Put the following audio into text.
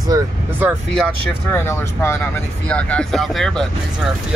This is our Fiat shifter. I know there's probably not many Fiat guys out there, but these are our Fiat.